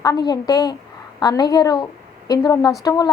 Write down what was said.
అని అంటే, అన్నయ్య గారు ఇందులో నష్టము.